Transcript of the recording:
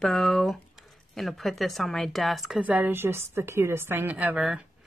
Bow. I'm going to put this on my desk because that is just the cutest thing ever.